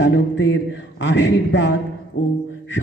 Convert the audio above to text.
চালকদের আশীর্বাদ ও।